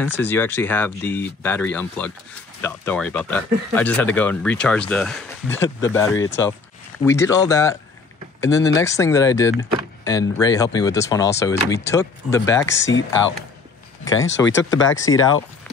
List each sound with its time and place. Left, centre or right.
0.2 s speech: centre
14.0 s speech: left